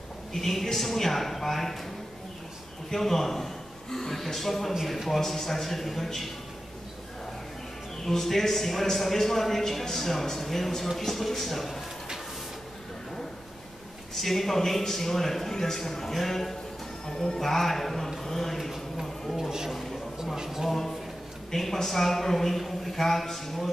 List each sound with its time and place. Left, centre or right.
0.3 s a man's voice: centre
2.9 s a man's voice: centre
8.0 s a man's voice: centre
14.1 s a man's voice: centre
17.0 s speech: centre
17.4 s speech: centre
18.2 s a sound: centre
20.4 s a man's voice: centre
21.5 s a man's voice: centre